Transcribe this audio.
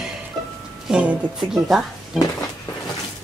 で次が。